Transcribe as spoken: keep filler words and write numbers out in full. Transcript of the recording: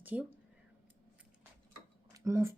Мов.